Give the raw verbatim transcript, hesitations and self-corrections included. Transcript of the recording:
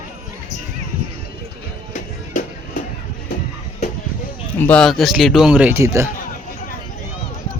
बा कसले डोंगर आहे तिथं.